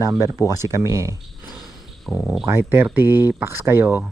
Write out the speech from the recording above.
Number po kasi kami eh. Kung kahit 30 packs kayo,